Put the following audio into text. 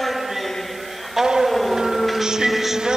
Me. Oh, she's